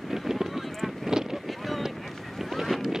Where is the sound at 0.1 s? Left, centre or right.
Centre.